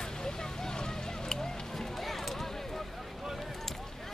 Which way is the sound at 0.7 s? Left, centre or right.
Left.